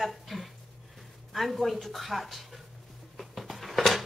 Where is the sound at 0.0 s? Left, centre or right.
Centre.